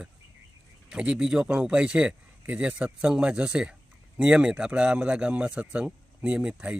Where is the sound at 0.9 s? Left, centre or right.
Centre.